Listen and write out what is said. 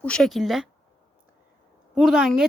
Bu şekilde. Buradan.